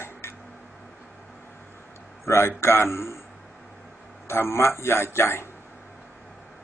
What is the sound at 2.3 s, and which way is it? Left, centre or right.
Speech, left.